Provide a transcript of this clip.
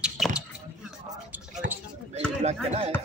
May vlog ka na eh.